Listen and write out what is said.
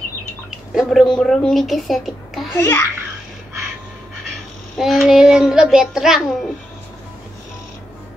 Nah, burung-burung ini guys, cantik kali. Lilin dulu biar terang.